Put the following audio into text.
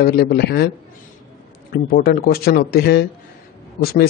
Available हैं। Important question होते हैं उसमें।